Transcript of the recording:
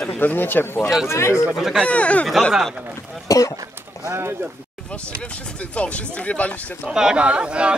Pewnie ciepła. Poczekajcie, dobra. Właściwie wszyscy, co? Wszyscy wjebaliście to? Tak.